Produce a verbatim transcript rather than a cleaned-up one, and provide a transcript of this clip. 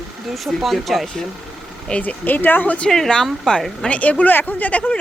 দুশো পঞ্চাশ। এই যে এটা হচ্ছে রামপার, মানে এগুলো এখন যা দেখাবো।